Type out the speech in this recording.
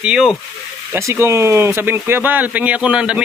Kasi kung sabihin, "Kuya Bal, pingi ako ng damit."